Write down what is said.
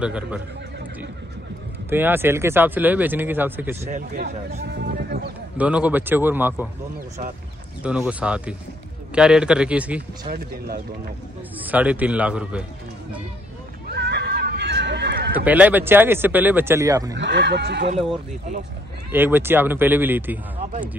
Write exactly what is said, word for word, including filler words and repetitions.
घर पर जी। तो यहाँ सेल के हिसाब से ले, बेचने के हिसाब से कैसे? सेल के हिसाब से। दोनों को, बच्चे को और माँ को? दोनों को साथ। दोनों को साथ ही। क्या रेट कर रखी है इसकी? साढ़े तीन लाख दोनों को। साढ़े तीन लाख रुपए जी। तो पहला ही बच्चा है कि इससे पहले बच्चा लिया आपने? एक बच्ची पहले और दी थी। एक बच्ची आपने पहले भी ली थी। जी।